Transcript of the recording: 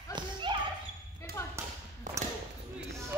Shit!